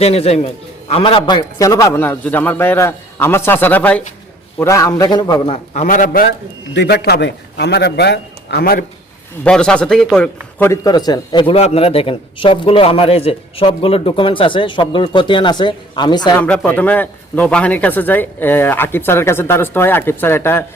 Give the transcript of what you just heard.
Drainage. আমার আব্বা কেন পাবো না? যদি আমার ভাইয়েরা, আমার চাচারা পায়, ওরা আমরা কেন পাবো না? আমার আব্বা দুই ভাগ পাবে। আমার আব্বা আমার বড় চাচা থেকে খরিদ করেছেন। এগুলো আপনারা দেখেন, সবগুলো আমার এই যে সবগুলো ডকুমেন্টস আছে, সবগুলো খতিয়ান আছে। আমি স্যার, আমরা প্রথমে নৌবাহিনীর কাছে যাই, আকিব স্যারের কাছে দ্বারস্থ হয়। আকিব স্যার এটা